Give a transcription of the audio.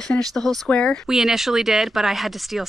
Finish the whole square. We initially did, but I had to steal